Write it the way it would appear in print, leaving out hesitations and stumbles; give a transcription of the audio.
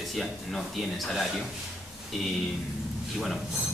Decía, no tienen salario. Y bueno,